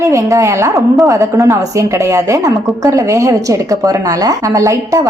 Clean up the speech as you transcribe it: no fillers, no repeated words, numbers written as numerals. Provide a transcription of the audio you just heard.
வெங்காயம் எல்லாம் ரொம்ப வதக்கணும்னு அவசியம் கிடையாது. நம்ம குக்கர்ல வேக வச்சு எடுக்க போறனால நம்ம லைட்டா